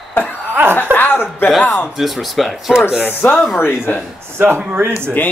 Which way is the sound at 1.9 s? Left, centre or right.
Centre.